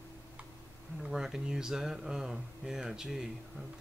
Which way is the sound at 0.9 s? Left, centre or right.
Centre.